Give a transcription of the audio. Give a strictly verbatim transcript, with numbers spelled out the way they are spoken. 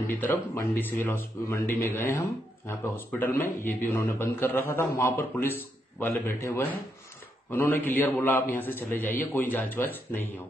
मंडी तरफ, मंडी civil hospital मंडी में गए हम, यहाँ पे हॉस्पिटल में, ये भी उन्होंने बंद कर रखा था। वहां पर पुलिस वाले बैठे हुए हैं, उन्होंने क्लियर बोला आप यहाँ से चले जाइए, कोई जांच वांच नहीं हो।